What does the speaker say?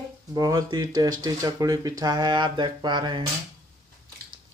बहुत ही टेस्टी चकुली पिठा है, आप देख पा रहे हैं।